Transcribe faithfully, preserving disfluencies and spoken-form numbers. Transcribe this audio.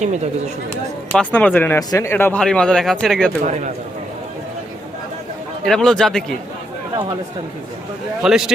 সীমিত কিছু সুযোগ আছে। পাঁচ নম্বর যেটা নিয়ে আসছেন, এটা ভারী মাজা দেখা যাচ্ছে, এটা কি জাতে গরু? ভারী মাজার। এটা মূলত জাতে কি? এটা হলস্টাইন ফ্রিজিয়ান। হলিস্টিন।